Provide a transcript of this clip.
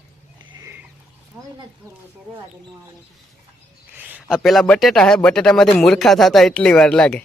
હવે નથી ભરવો તો રેવા દે, નો હાલે. આ પેલા બટેટા હે, બટેટામાંથી મૂર્ખા થતા એટલી વાર લાગે.